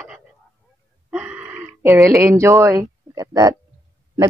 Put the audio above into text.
He really enjoy. Look at that.